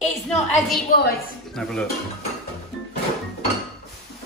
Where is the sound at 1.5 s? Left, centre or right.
Centre.